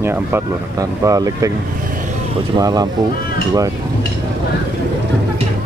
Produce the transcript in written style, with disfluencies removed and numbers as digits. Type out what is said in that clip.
4 lur, tanpa lighting, cuma lampu 2.